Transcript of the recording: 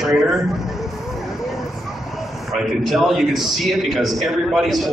Trainer. I can tell you can see it because everybody's